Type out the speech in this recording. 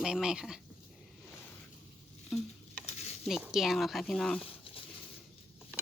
ใบไม้ค่ะ เด็กแกงแล้วค่ะพี่น้อง